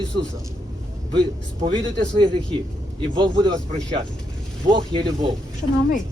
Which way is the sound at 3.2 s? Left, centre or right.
Centre.